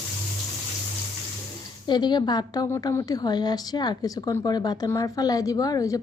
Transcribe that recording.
এদিকে ভাতটাও মোটামুটি হয়ে আসছে, আর কিছুক্ষণ পরে ভাতের মার ফালাই দিব। আর ওই যে